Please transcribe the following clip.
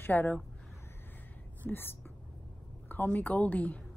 Shadow. Just call me Goldie.